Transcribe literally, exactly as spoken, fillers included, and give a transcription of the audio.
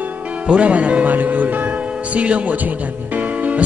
ဗုဒ္ဓဘာသာမြန်မာလူမျိုးတွေစည်းလုံးမှုအချိန်တန်ပြီ။